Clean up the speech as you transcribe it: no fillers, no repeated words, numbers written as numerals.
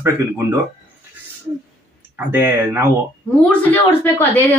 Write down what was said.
ಇಲ್ಲಿ ಗುಂಡು. ಅದೇ ನಾವು 3 ಸಲ ಓಡಿಸ್ಬೇಕು ಅದೇ.